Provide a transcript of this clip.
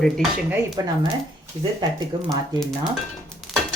டிஷ்ஷுங்க. இப்போ நம்ம இது தட்டுக்கு மாற்றிடலாம்.